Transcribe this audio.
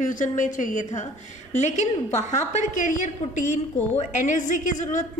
Fusion में चाहिए था, लेकिन वहां पर कैरियर प्रोटीन को एनर्जी की जरूरत।